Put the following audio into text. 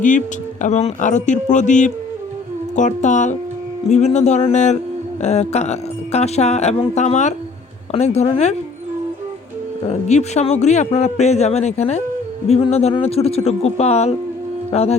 Gift এবং আরতির প্রদীপ, করতাল, বিভিন্ন ধরনের কাঁসা এবং তামার অনেক ধরনের গিফট সামগ্রী আপনারা পেয়ে যাবেন এখানে। বিভিন্ন ধরনের ছোট ছোট গোপাল, রাধা।